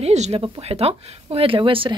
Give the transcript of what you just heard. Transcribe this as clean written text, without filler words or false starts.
الجلابه بوحدها. وهاد العواسر.